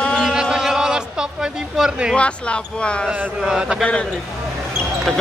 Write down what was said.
Rasanya lolos top 24 nih. Puas lah, puas. Tapi Tegang nggak tadi?